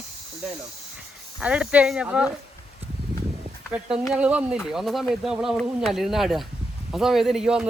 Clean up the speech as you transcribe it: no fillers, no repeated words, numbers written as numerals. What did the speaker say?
അതെടുത്തു കഴിഞ്ഞപ്പോ പെട്ടെന്ന് ഞങ്ങൾ വന്നില്ലേ, വന്ന സമയത്ത് അവൾ ഊഞ്ഞാലിരുന്ന് ആടുക. ആ സമയത്ത് എനിക്ക് വന്ന.